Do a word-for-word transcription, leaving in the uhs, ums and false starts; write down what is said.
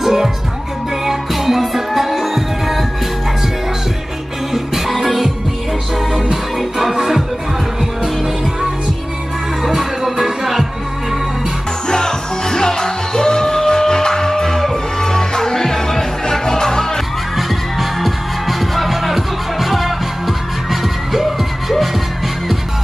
Aceeași bancă de acum o săptămână, același are iubire așa de mare ca asta, nimeni altcineva. Unde domnișoara Cristina? Ia, ia! Bine, băieții de acolo, hai! Hai mâna sus pentru aia!